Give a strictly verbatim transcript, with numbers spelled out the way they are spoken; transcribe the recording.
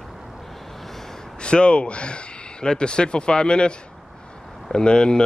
So let this sit for five minutes and then.